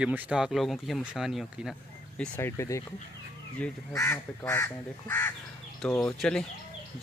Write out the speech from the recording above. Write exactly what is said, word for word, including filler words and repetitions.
ये मुश्ताक लोगों की है, मुशानियों की ना। इस साइड पे देखो, ये जो है वहाँ पे काट रहे हैं देखो। तो चलें।